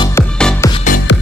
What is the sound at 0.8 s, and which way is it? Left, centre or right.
Music, left.